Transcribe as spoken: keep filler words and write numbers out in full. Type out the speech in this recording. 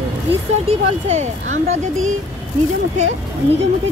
ঈশ্বর কি বলছে? আমরা যদি নিজ মুখে নিজ মুখে।